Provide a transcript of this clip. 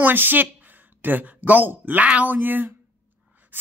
Shit to go lie on you.